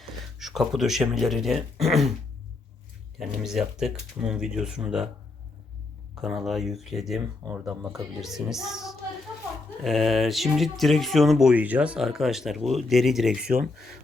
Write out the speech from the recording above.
Şu kapı döşemelerini kendimiz yaptık. Bunun videosunu da kanala yükledim. Oradan bakabilirsiniz. Şimdi direksiyonu boyayacağız. Arkadaşlar, bu deri direksiyon.